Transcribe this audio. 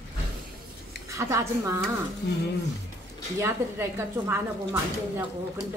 가다 아줌마. 이 아들이라니까 좀 안아보면 안 되냐고. 근데.